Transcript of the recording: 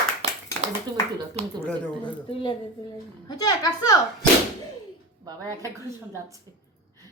এবার তুমি তুলো, তুমি তুলো। উঠে দাও, উঠে দাও। তুলে দে, তুলে দে। হয়েছে, কাটছো? বাবা এক এক করে সব যাচ্ছে।